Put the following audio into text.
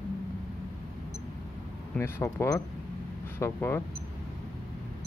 Ini support, support.